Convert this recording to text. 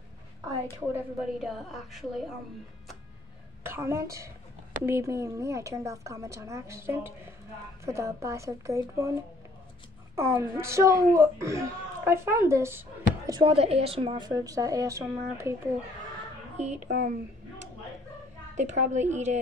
I told everybody to actually comment. Me. I turned off comments on accident for the by third grade one. So I found this. It's one of the ASMR foods that ASMR people eat. They probably eat it.